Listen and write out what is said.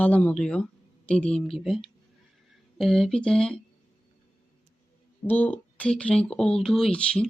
Sağlam oluyor dediğim gibi. Bir de bu tek renk olduğu için.